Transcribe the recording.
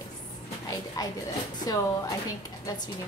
I did it. So I think that's really